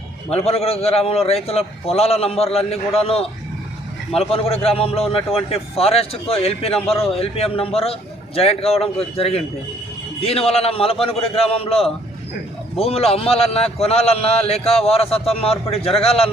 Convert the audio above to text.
మలపనగుడి గ్రామంలో రైతుల పొలాల నంబర్లన్నీ కూడాను మలపనగుడి గ్రామంలో ఉన్నటువంటి ఫారెస్ట్కు LP number, LPM number joint కావడం జరిగింది. దీనివలన మలపనగుడి గ్రామంలో భూములు అమ్మాలన్నా, కొనాలన్నా, లేక వారసత్వం మార్పిడి జరగాలన్నా.